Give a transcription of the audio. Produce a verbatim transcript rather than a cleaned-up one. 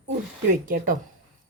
ഉരുട്ടി വെക്കുക കേട്ടോ.